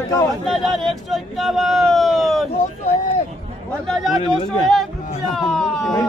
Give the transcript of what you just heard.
15,151, 15,201 रुपया।